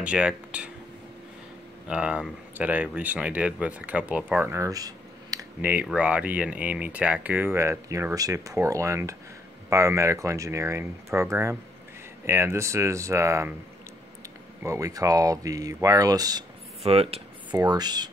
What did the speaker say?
Project that I recently did with a couple of partners, Nate Roddy and Amy Taku at University of Portland Biomedical Engineering Program. And this is what we call the wireless foot force.